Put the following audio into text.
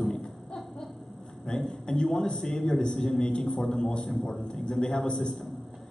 Make, right? And you want to save your decision making for the most important things, and they have a system.